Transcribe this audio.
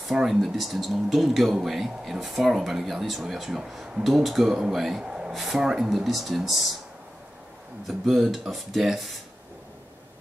Far in the distance, donc don't go away, et le far on va le garder sur le vers suivant. Don't go away, far in the distance, the bird of death.